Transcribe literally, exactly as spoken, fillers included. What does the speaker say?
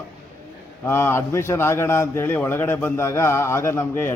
Admission ಆಗೋಣ ಅಂತೇಳಿ ಒಳಗಡೆ ಬಂದಾಗ ಆಗ ನಮಗೆ.